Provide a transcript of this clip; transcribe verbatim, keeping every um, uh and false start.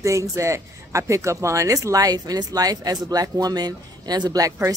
Things that I pick up on. It's life, and it's life as a black woman and as a black person.